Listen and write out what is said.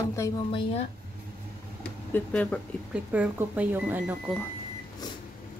Tayo mamaya. I-prepare ko pa yung ano ko.